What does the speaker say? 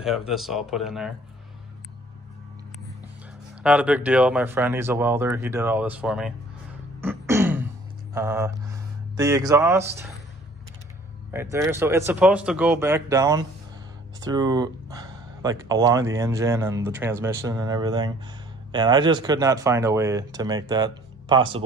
Have this all put in there. Not a big deal. My friend, he's a welder. He did all this for me. The exhaust right there. So it's supposed to go back down through, like along the engine and the transmission and everything. And I just could not find a way to make that possible.